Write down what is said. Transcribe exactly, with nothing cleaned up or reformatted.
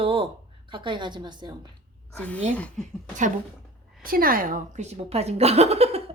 가까이 가지 마세요, 선생님. 잘 못 티나요. 글씨 못 파진 거.